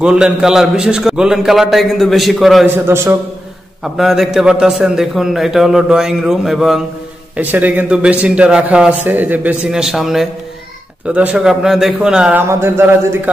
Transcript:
Golden colour, বিশেষ করে golden কালারটাই কিন্তু বেশি করা হয়েছে। দর্শক আপনারা দেখতে পারতেছেন, দেখুন এটা হলো ড্রয়িং রুম এবং এই সাইডে কিন্তু বেসিনটা রাখা আছে, এই যে বেসিনের সামনে। তো দর্শক আপনারা দেখুন, আর আমাদের দ্বারা যদি